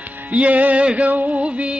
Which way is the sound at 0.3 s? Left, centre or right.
Right.